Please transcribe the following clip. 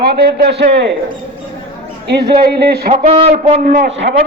আমাদের দেশে ইসরায়েলি সকল পণ্য।